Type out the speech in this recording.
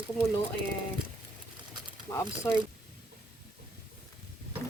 Kumulo, eh, ma-absorb.